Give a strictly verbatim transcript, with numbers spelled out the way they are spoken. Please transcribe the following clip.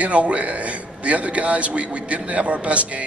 You know, the other guys, we, we didn't have our best game.